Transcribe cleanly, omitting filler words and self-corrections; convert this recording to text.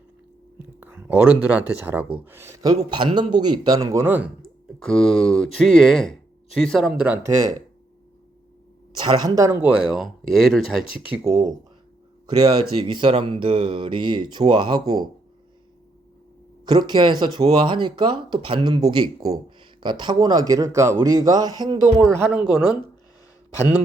어른들한테 잘하고. 결국 받는 복이 있다는 거는 그 주위 사람들한테 잘 한다는 거예요. 예의를 잘 지키고 그래야지 윗사람들이 좋아하고 그렇게 해서 좋아하니까 또 받는 복이 있고. 그러니까 타고나기를, 그러니까 우리가 행동을 하는 거는 받는